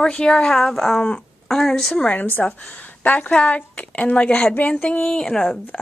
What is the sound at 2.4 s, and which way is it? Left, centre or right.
Speech, left.